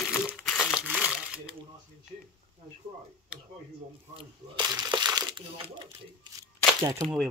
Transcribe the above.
You can use that to get it all nice and in tune. That's great. I suppose we want close to that. It's been a lot of work, Pete. Yeah, come away.